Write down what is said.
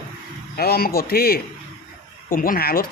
แล้วเรามากดที่ ปุ่มค้นหารถ